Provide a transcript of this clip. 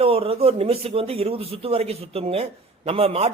ஓடுறதுக்கு ஒரு நிமிஷத்துக்கு வந்து 20 சுத்து வரைக்கும் சுத்துங்க. நம்ம மாட்டு.